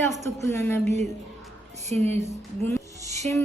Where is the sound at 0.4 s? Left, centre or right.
Centre.